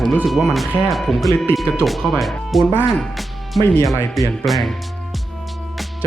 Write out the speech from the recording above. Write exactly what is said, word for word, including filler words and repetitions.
ผมรู้สึกว่ามันแคบ ผมก็เลยติดกระจกเข้าไป บนบ้านไม่มีอะไรเปลี่ยนแปลง